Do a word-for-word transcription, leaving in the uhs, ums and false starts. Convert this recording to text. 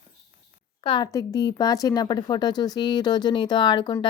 కార్తిక్ దీప చిన్నప్పటి ఫోటో చూసి ఈరోజు నీతో ఆడుకుంటా.